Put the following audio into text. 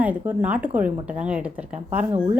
நான் இதுக்கு ஒரு நாட்டுக்கோழி முட்டை தாங்க எடுத்திருக்கேன். பாருங்கள், உள்ள.